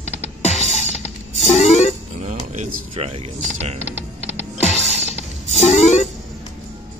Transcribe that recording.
And now it's Dragon's turn.